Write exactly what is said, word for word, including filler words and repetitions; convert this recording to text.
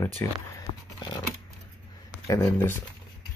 To. Um, and then there's.